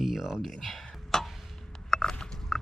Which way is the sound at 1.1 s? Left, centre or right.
Left.